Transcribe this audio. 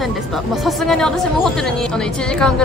んでした。まあさすがに私もホテルに1時間ぐ